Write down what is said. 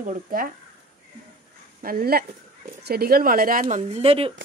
കൊടുക്കുക. നല്ല ചെടികൾ വളരാൻ നല്ലൊരു